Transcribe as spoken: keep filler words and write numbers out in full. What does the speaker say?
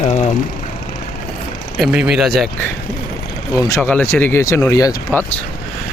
MV Miraj এক এবং সকালে ছেড়ে গিয়েছে নড়িয়া পাঁচ।